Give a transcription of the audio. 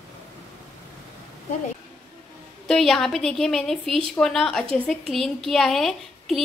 तो यहाँ पे देखिए मैंने फ़िश को ना अच्छे से क्लीन किया है।